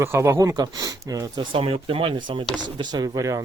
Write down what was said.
Вагонка. Це самий оптимальний, самий дешевий варіант.